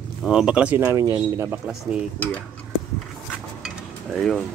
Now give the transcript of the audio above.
Oh, baklasin namin yan. Binabaklas ni Kuya. Ayun.